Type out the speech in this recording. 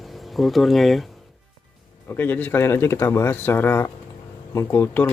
Kulturnya ya. Oke, jadi sekalian aja kita bahas cara mengkultur.